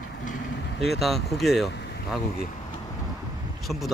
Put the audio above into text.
이게 다 고기예요. 다 고기. 전부 다.